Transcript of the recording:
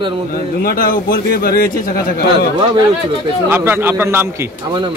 ধোঁয়াটা উপর দিকে বেরিয়েছে, চাকা চাকা ধোঁয়া বেরোচ্ছিল পেছনে। আপনার নাম কি? আমার নাম।